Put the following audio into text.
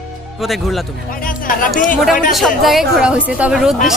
কোথায় ঘুরলা তুমি? মোটামুটি সব জায়গায় ঘোরা হয়েছে, তবে রোদ বেশি।